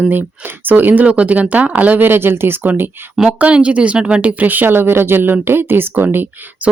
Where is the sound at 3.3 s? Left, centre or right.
Right.